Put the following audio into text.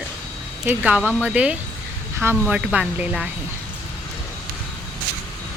हे गावामध्ये हा मठ बांधलेला आहे.